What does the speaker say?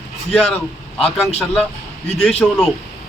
CR ఆకాంక్షల్లా ఈ దేశంలో.